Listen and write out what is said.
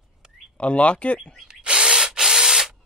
Unlock it.